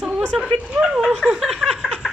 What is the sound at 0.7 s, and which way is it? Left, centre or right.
Speech, right.